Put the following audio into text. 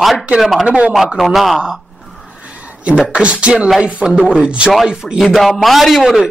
வாழ்க்கையில நம்ம அனுபவமாக்கணும்னா இந்த கிறிஸ்டியன் லைஃப் வந்து ஒரு ஜாய்ஃபுல். இத மாதிரி ஒரு